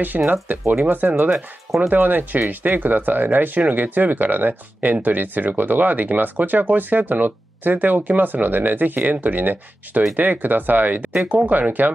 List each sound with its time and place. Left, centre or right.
0.3 s speech: right